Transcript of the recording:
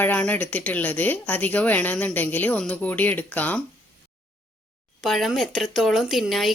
പഴമാണ് എടുത്തിട്ടുള്ളത്. അധികം വേണമെന്നുണ്ടെങ്കിൽ ഒന്നുകൂടി എടുക്കാം. പഴം എത്രത്തോളം തിന്നായി